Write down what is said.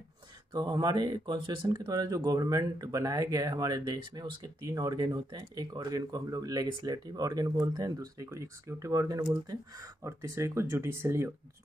तो हमारे कॉन्स्टिट्यूशन के द्वारा जो गवर्नमेंट बनाया गया है हमारे देश में, उसके तीन ऑर्गन होते हैं। एक ऑर्गन को हम लोग लेजिस्लेटिव ऑर्गन बोलते हैं, दूसरे को एग्जीक्यूटिव ऑर्गन बोलते हैं और तीसरे को जुडिशली।